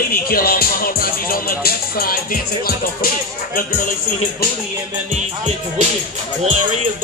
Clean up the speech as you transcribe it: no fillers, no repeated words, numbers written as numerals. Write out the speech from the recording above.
Lady killer Maharaji's on the death side, dancing like a freak. The girlies see his booty and their knees get weak. Larry is